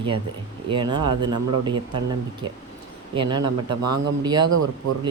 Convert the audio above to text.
முடியாது. ஏன்னா அது நம்மளுடைய தன்னம்பிக்கை. ஏன்னா நம்மகிட்ட வாங்க முடியாத ஒரு பொருள்.